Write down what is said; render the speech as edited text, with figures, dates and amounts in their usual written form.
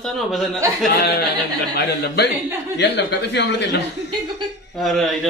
ነው በሰላም። አይደለም አይደለም፣ በይ የለም፣ ከጥፊ ማምለጥ የለም። ኧረ።